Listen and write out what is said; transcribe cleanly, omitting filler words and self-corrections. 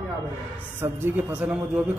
सब्जी की फसल में जो भी।